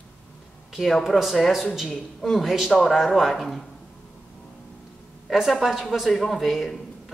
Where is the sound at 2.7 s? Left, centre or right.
Centre.